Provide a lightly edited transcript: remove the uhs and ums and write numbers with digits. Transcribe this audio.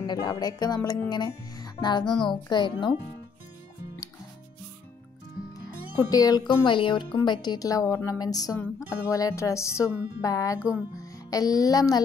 ഉണ്ടല്ലോ, അവിടെയൊക്കെ നമ്മളിങ്ങനെ നടന്ന് നോക്കുമായിരുന്നു. കുട്ടികൾക്കും വലിയവർക്കും പറ്റിയിട്ടുള്ള ഓർണമെൻറ്റ്സും അതുപോലെ ഡ്രസ്സും ബാഗും എല്ലാം നല്ല.